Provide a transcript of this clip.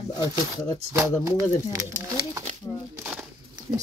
Ɣa tesbeɛd ammu ad am-tban.